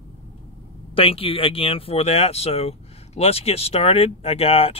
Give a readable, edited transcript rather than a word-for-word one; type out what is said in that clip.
Thank you again for that. So let's get started. I got